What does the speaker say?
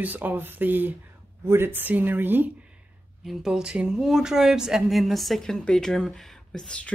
Of the wooded scenery and built-in wardrobes, and then the second bedroom with